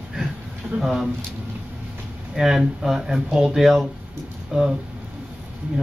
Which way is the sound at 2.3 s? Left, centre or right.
Centre.